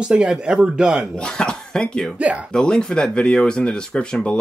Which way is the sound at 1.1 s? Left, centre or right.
Centre.